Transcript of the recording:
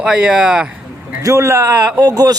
Ay August.